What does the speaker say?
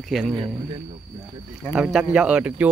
Khiển nhỉ. Tao chắc do ở trước chùa.